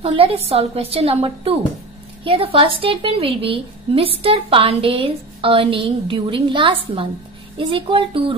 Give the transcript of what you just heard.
Now let us solve question number 2. Here the first statement will be Mr. Pandey's earning during last month is equal to